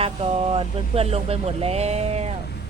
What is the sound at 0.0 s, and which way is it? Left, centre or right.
Speech, right.